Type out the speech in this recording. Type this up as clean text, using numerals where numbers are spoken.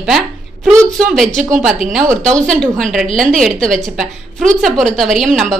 ஃப்ரூட்ஸும் வெஜ்ஜுக்கும் பார்த்தீங்கன்னா ஒரு 1200லேருந்து எடுத்து வச்சுப்பேன். ஃப்ரூட்ஸை பொறுத்த வரையும் நம்ம